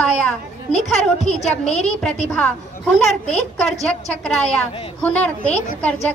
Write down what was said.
आया। निखर उठी जब मेरी प्रतिभा, हुनर देख कर जग चकराया, हुनर देख कर जग।